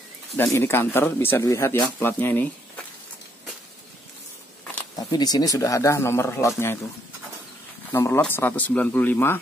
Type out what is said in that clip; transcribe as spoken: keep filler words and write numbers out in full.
Dan ini Canter, bisa dilihat ya platnya ini. Tapi di sini sudah ada nomor lotnya itu. Nomor lot seratus sembilan puluh lima.